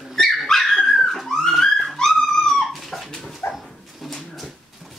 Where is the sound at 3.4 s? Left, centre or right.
Left.